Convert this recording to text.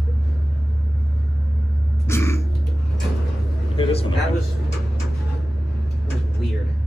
Okay, this one. That was weird.